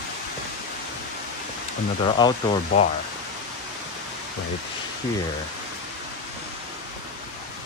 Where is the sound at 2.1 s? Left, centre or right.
Centre.